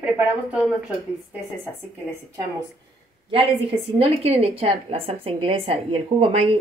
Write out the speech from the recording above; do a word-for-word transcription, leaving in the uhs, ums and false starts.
Preparamos todos nuestros bisteces, así que les echamos. Ya les dije, si no le quieren echar la salsa inglesa y el jugo Maggi,